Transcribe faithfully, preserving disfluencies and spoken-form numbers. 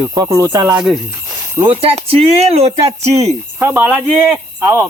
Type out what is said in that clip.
કોક લોચા લાગે છે. લોચા છી, લોચા છી. હા બાલાજી, આવો.